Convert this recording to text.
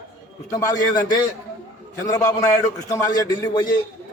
కృష్ణమాదిగ ఏంటంటే చంద్రబాబు నాయుడు కృష్ణమాదిగ ఢిల్లీ పోయి